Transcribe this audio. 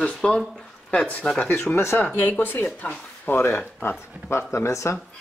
Ζεστό, έτσι, να καθίσουν μέσα. Για 20 λεπτά. Ωραία. Άντε, βάρτα μέσα.